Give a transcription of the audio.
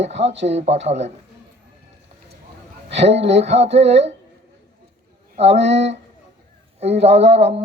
লেখা চেয়ে পাঠালেন। সেই লেখাতে আমি এই রাজা রাম।